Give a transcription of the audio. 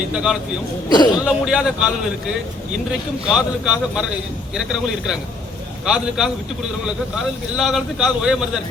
இந்த காலத்திலையும் சொல்ல முடியாத காதல் இருக்கு. இன்றைக்கும் காதலுக்காக இறக்குறவங்களும் இருக்கிறாங்க. காதலுக்காக விட்டு கொடுக்குறவங்களுக்கு காதலுக்கு எல்லா காலத்துக்கும் காதல் ஒரே மாதிரி தான் இருக்கு.